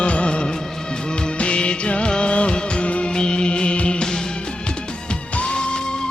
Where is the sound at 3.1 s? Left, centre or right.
Left.